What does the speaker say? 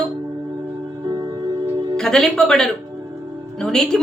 కదలింపబడరు. నువ్వు నీతి.